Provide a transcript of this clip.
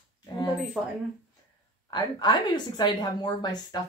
Won't that be fun? I'm just excited to have more of my stuff.